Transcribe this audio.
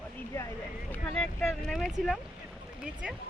Olivia island, ওখানে একটা নেমেছিলাম বিচে।